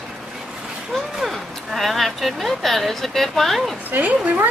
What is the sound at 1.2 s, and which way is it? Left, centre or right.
Speech, centre.